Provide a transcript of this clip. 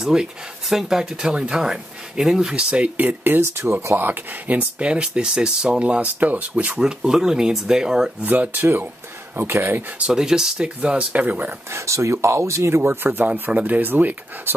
The week. Think back to telling time. In English we say it is 2 o'clock. In Spanish they say son las dos, which literally means they are the two. Okay, so they just stick thes everywhere. So you always need a word for the in front of the days of the week. So